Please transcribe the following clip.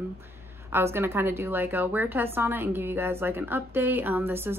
I was gonna kind of do like a wear test on it and give you guys like an update. This is